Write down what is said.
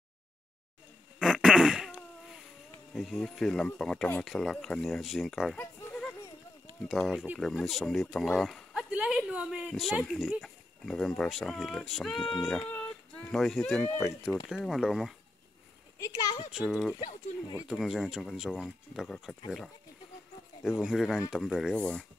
Hei hi field lampang atanga thlalak kha a ni a, zingkar dar 6 leh minute 45 ni 20 November 2020 a ni a. A hnuai hi tin paih tur tlem a la awm a, chu chu tuk zingah chuan kan zo ang darkar khat velah. Tuivung hi rin a intam ve riau a.